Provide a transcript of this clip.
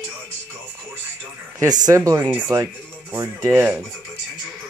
His siblings, like, were dead.